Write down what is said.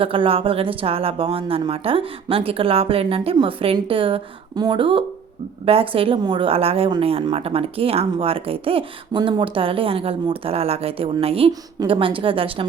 అక్కడ లోపల కానీ చాలా బాగుందన్నమాట. మనకి ఇక్కడ లోపల ఏంటంటే ఫ్రంట్ 3, బ్యాక్ సైడ్లో 3 అలాగే ఉన్నాయి అన్నమాట. మనకి అమ్మవారికి అయితే ముందు 3 తలలు, వెనకాల 3 తలలు అలాగైతే ఉన్నాయి. ఇంకా మంచిగా దర్శనం.